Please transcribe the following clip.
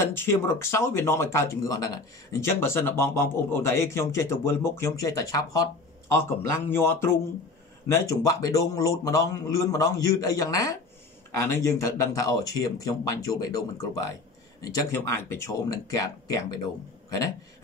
នឈាមរត់ខ្សោយ វានាំឲ្យកើតជំងឺអស់ហ្នឹង។ អញ្ចឹងបើសិនបងប្អូនថា អេខ្ញុំចេះតែវិលមុខ ខ្ញុំចេះតែឆាប់ហត់ អស់កម្លាំង ញ័រទ្រូងណែ ចង្វាក់បេះដូងលោតម្ដងលឿនម្ដងយឺតអីយ៉ាងណា អាហ្នឹងយើងត្រូវដឹងថា អូ ឈាមខ្ញុំបាញ់ចូលបេះដូងមិនគ្រប់ហើយ អញ្ចឹងខ្ញុំអាចប្រឈមនឹងគាំងបេះដូង ឃើញទេ?